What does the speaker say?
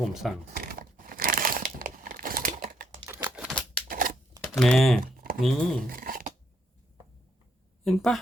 ผมสั่ง แน่ นี่ เห็นปะ?